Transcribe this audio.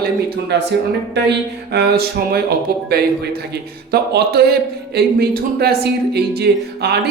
মিথুন রাশির অনেকটাই সময় অপব্যয় হয়ে থাকে। তো অতএব এই মিথুন রাশির এই যে 8ই